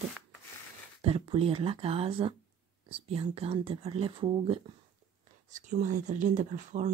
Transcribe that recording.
Per pulire la casa, sbiancante per le fughe, schiuma detergente per forno.